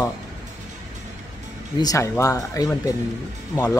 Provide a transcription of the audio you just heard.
วินิจฉัยว่าไอ้มันเป็นหมอน